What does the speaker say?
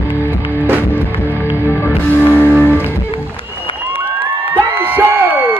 Dankeschön!